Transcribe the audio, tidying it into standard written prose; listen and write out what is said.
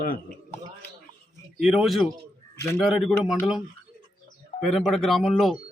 ఈరోజు జంగారెడ్డిగూడెం మండలం పేరంపేట గ్రామంలో